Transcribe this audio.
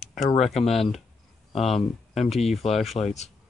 I recommend MTE flashlights.